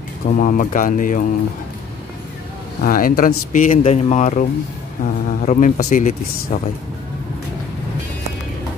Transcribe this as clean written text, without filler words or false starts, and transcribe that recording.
Kung mga magkano yung entrance fee and then yung mga room and facilities. Okay.